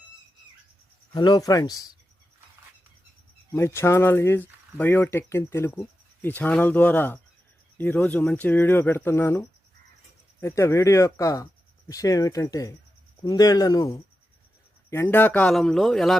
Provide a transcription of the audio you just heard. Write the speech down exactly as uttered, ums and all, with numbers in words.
Hello friends, my channel is Biotech in Telugu. ఈ channel ద్వారా ఈరోజు మంచి వీడియో పెడుతున్నాను. అయితే వీడియో యొక్క విషయం ఏమిటంటే, కుందేళ్లను ఎండాకాలంలో ఎలా.